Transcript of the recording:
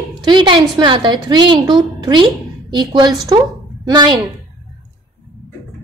3 times में आता है, 3 into 3 equals to 9।